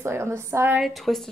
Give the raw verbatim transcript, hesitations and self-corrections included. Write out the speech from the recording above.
Lay on the side, twist it.